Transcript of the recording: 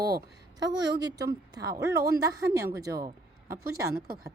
자꾸 여기 좀 다 올라온다 하면, 그죠? 나쁘지 않을 것 같아요.